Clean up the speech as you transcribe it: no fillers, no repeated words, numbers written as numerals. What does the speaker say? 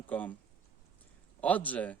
Отже,